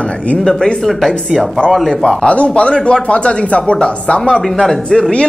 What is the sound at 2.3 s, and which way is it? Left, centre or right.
Speech, left.